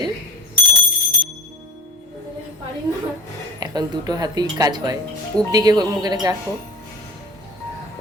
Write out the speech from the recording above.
পারি না। এখন দুটো হাতেই কাজ হয়। পূব দিকে মুখে রাখো।